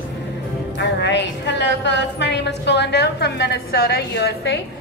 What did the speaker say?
All right. Hello, folks. My name is Belinda. I'm from Minnesota, USA.